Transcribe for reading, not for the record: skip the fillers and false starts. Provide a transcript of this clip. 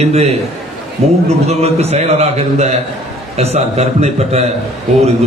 இன்று 3 முதல்வருக்கு செயலராக இருந்த SR கருப்பனை பெற்ற ஓர் இந்து.